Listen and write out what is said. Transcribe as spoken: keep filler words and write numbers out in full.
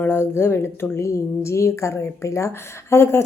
മുളക്, വെളുത്തുള്ളി, ഇഞ്ചി, കറിവേപ്പില അതൊക്കെ.